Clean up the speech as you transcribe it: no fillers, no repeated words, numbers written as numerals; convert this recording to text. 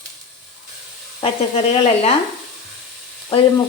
പച്ചക്കറികളെല്ലാം ഒരു